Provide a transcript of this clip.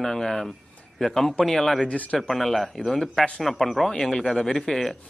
நாங்கள் இதை கம்பெனியெல்லாம் ரெஜிஸ்டர் பண்ணலை, இது வந்து பேஷனாக பண்ணுறோம். எங்களுக்கு அதை வெரிஃபை.